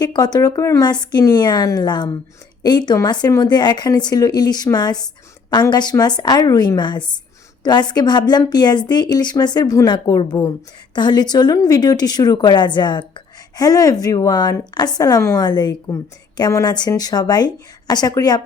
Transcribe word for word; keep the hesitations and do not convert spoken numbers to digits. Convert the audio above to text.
কত রকমের মাছ কিনিয়ে আনলাম। এই তো মাছের মধ্যে এখানে ছিল ইলিশ মাছ, পাঙ্গাস মাছ আর রুই মাছ। তো আজকে ভাবলাম পেঁয়াজ দিয়ে ইলিশ মাছের ভুনা করব। তাহলে চলুন ভিডিওটি শুরু করা যাক। হ্যালো এভরিওয়ান, আসসালামু আলাইকুম। কেমন আছেন সবাই? আশা করি।